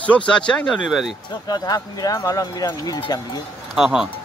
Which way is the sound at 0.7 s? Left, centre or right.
Centre.